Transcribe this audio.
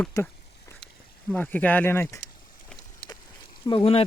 फक्त, बाकी काय आले नाहीत. बघू नाही.